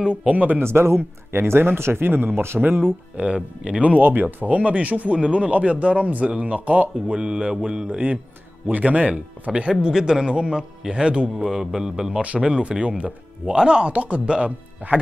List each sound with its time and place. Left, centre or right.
0.0 s speech: right
0.3 s speech: right
0.6 s speech: right
2.5 s a man's voice: centre
3.3 s speech: right
4.0 s speech: right
8.6 s speech: right
9.6 s a man's voice: right
12.1 s speech: right
13.6 s speech: right